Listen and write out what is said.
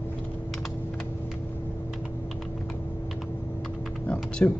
Oh, 2.